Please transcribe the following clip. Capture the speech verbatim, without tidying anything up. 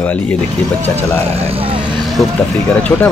वाली। ये देखिए बच्चा चला रहा है, खूब तफरी कर रहा है, छोटा।